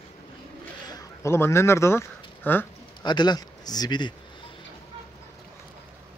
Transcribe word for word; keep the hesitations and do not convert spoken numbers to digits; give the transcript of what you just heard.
Oğlum annen nerede lan? Ha? Hadi lan zibidi.